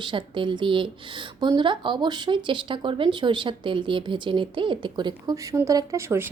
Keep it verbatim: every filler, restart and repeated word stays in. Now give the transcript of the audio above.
সরিষার তেল দিয়ে। বন্ধুরা, অবশ্যই চেষ্টা করবেন সরিষার তেল দিয়ে ভেজে নিতে, এতে করে খুব সুন্দর একটা সরিষা।